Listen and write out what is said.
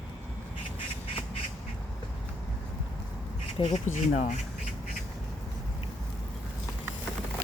배고프지 너?